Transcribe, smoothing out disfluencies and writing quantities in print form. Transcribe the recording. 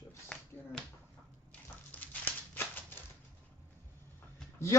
Jeff Skinner.